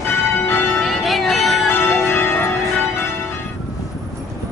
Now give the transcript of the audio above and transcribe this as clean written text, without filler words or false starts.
Thank you.